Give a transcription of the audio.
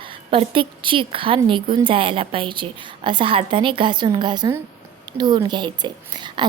प्रत्येक चीक हा निघून जायला पाहिजे. असं हाताने घासून घासून धुवून घ्यायचे. आणि.